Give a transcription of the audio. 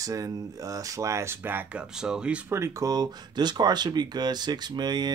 And slash backup. So he's pretty cool. This card should be good. 6 million.